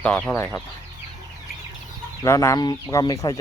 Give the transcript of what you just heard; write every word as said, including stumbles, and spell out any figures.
ต่อเท่าไหร่ครับ แล้วน้ำก็ไม่ค่อยจะ